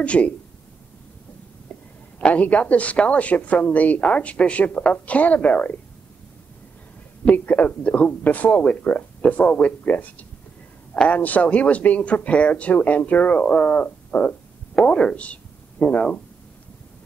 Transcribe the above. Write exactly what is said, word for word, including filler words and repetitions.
Clergy. And he got this scholarship from the Archbishop of Canterbury, who before Whitgift, before Whitgift. And so he was being prepared to enter uh, uh, orders, you know.